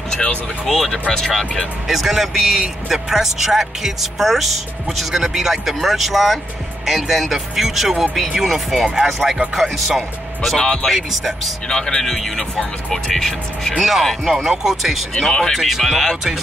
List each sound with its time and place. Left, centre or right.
0.7 s speech: centre
1.9 s a man's voice: centre
9.9 s speech: centre
10.9 s speech: centre
11.7 s speech: left
12.0 s speech: centre
13.7 s speech: centre
15.1 s speech: centre
15.5 s speech: centre